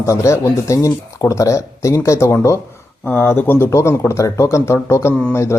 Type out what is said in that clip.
ಅಂತಂದರೆ ಒಂದು ತೆಂಗಿನ ಕೊಡ್ತಾರೆ. ತೆಂಗಿನಕಾಯಿ ತೊಗೊಂಡು ಅದಕ್ಕೊಂದು ಟೋಕನ್ ಕೊಡ್ತಾರೆ. ಟೋಕನ್ ಇದರಲ್ಲಿ.